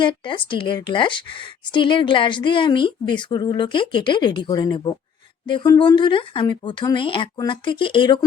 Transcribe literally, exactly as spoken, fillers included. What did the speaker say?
একটা স্টিলের গ্লাস। স্টিলের গ্লাস দিয়ে আমি বিস্কুটগুলোকে কেটে রেডি করে নেব। দেখুন বন্ধুরা, আমি প্রথমে এক কোণার থেকে এইরকম।